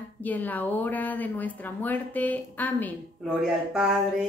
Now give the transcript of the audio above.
y en la hora de nuestra muerte. Amén. Gloria al Padre,